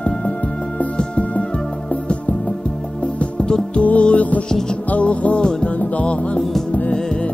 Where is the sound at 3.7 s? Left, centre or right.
Left.